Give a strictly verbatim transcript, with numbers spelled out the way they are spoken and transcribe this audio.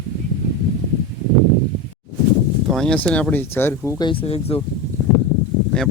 તો અહીંયા છે ને આપણી ઝાર ફૂંકાઈ છે એક જો. અહીંયા.